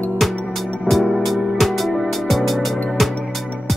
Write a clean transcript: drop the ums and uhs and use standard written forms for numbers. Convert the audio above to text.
(no speech)